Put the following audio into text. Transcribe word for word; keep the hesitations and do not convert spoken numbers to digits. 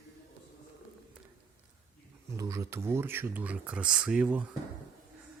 Дуже творчо, дуже красиво.